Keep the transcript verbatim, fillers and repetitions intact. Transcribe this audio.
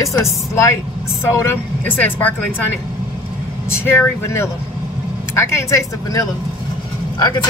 It's a slight soda. It says sparkling tonic. Cherry vanilla. I can't taste the vanilla. I can